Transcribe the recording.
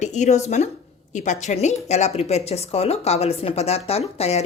ఈరోజు మనం ఈ పచ్చడిని ఎలా ప్రిపేర్ చేసుకోవాలో, కావలసిన పదార్థాలు, తయారీ.